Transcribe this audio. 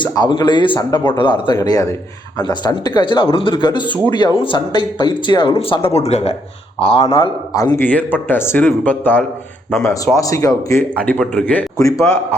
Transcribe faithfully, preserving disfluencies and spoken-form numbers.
அவங்களே சண்டை போட்டதா அர்த்தம் கிடையாது. அந்த ஸ்டண்ட்டு காட்சியில் அவர் இருந்திருக்காரு. சூர்யாவும் சண்டை பயிற்சியாளர்களும் சண்டை போட்டிருக்காங்க. ஆனால் அங்கு ஏற்பட்ட சிறு விபத்தால் நம்ம சுவாசிகாவுக்கு அடிபட்டிருக்கு. குறிப்பாக.